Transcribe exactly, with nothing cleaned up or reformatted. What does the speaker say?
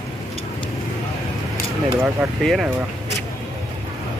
Cái này là ba, ba khía này.